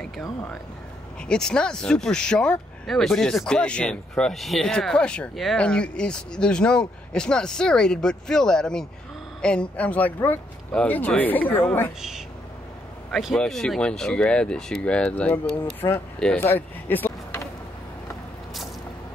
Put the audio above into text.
My God. It's not super sharp, No, but it's a crusher. And crush, yeah. It's a crusher. Yeah. And it's not serrated, but feel that. I mean, and I was like, Brooke, get your finger away. I can't. Well, even, when she grabbed it, she grabbed like in the front. Yeah. It's like.